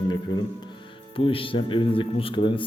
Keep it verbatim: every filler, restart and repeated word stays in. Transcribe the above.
Yapıyorum. Bu işlem evinizdeki muskaların